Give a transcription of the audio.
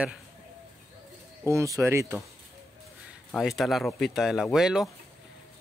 Un suerito. Ahí está la ropita del abuelo.